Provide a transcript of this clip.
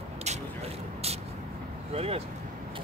You ready, guys?